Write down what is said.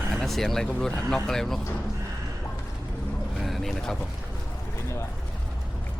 อันนั้นเสียงอะไรก็ไม่รู้นะนกอะไรไม่รู้ นี่นะครับผม Ini, Pak.